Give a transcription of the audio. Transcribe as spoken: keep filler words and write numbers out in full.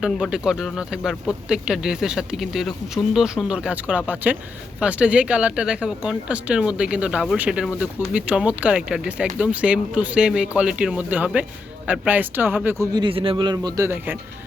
Cotton body, cotton থাকবে। আর প্রত্যেকটা ড্রেসের সাথে কিন্তু এরকম সুন্দর সুন্দর কাজ করা পাচ্ছেন। ফার্স্টে যে কালারটা দেখাবো, কন্ট্রাস্টের মধ্যে কিন্তু ডাবল শেডের মধ্যে খুবই চমৎকার একটা ড্রেস, একদম same to same এই কোয়ালিটির মধ্যে হবে। আর প্রাইসটাও হবে খুবই রিজনেবলের মধ্যে। দেখেন।